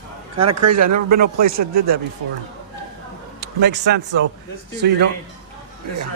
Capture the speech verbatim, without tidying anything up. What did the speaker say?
Kind of crazy. I've never been to a place that did that before. Makes sense though. So you don't. Yeah.